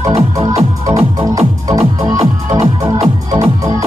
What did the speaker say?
(no speech)